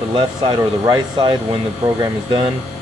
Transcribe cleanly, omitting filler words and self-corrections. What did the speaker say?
The left side or the right side when the program is done.